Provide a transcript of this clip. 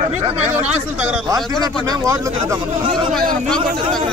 వాళ్ళు తిరిగినట్లు మేము వార్డులో తిరుగుతాం.